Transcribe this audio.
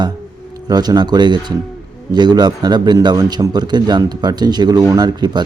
রচনা করে গেছেন, যেগুলো আপনারা বৃন্দাবন সম্পর্কে জানতে পারছেন, সেগুলো ওনার কৃপা।